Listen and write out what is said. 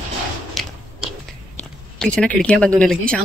पीछे ना खिड़कियां बंद होने लगी, शाम।